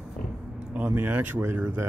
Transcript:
on the actuator that